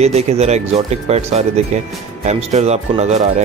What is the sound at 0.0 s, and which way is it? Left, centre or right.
Speech, right.